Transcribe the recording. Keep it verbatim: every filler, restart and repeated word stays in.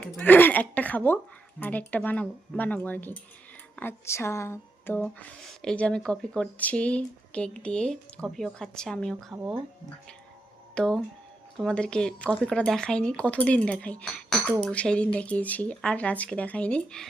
একটা খাবো আর একটা বানাবো বানাবো আর কি। আচ্ছা, তো এই যে আমি কফি করছি কেক দিয়ে, কফিও খাচ্ছে, আমিও খাবো। তো তোমাদেরকে কফি করা দেখাইনি, কতদিন দেখাই, কিন্তু সেই দিন দেখিয়েছি, আর আজকে দেখাইনি।